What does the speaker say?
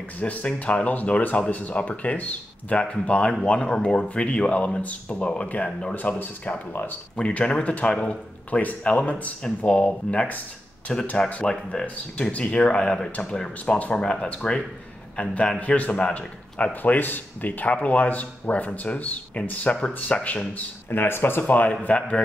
Existing titles, notice how this is uppercase, that combine one or more video elements below. Again, notice how this is capitalized. When you generate the title, place elements involved next to the text like this. So you can see here, I have a templated response format. That's great. And then here's the magic. I place the capitalized references in separate sections, and then I specify that very